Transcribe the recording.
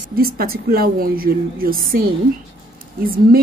This particular one you're seeing is made.